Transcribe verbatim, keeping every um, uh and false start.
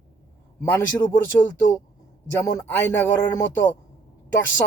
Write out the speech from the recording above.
মানুষের উপর চলতো যেমন আয়নাঘরের মতো টর্চার।